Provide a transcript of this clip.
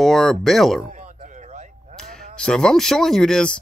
Or Baylor. So if I'm showing you this,